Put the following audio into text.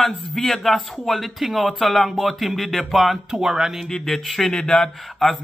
Vegas hold di ting out so long, but him did deh pon tour and him did deh Trinidad, as